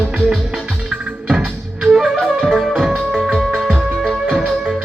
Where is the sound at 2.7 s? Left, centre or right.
Centre.